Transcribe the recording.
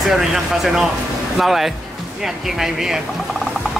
เสื้อตัวนี้นำเข้าเสื้อนอก นอกอะไร เนี่ยกางเกงในอยู่นี่ไง